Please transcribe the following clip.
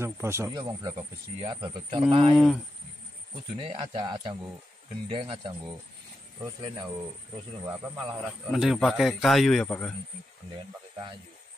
Bosok. Iya, wong blabak besiar, blabak cor kae. Kudune aja nggo gendeng, aja nggo roslen, nggo roslen nggo apa malah ora. Mending pakai kayu ya, Pak. Mendingan pakai kayu.